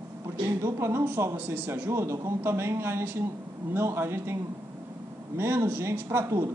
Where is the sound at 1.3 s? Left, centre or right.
Right.